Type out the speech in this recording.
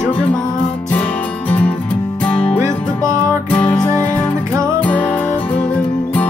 Sugar Mountain, with the barkers and the colored balloons.